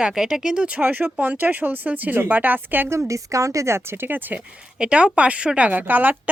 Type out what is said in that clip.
টাকা। এটা কিন্তু 650 হোলসেল ছিল, বাট আজকে একদম ডিসকাউন্টে যাচ্ছে, ঠিক আছে? এটাও 500 টাকা। কালারটা।